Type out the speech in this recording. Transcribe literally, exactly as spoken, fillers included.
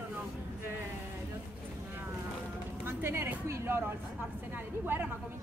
Eh, mantenere qui il loro arsenale di guerra, ma cominciarono.